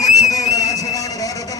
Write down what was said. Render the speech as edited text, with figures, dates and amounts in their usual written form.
രാജ്യമാണ് ഭാരതം.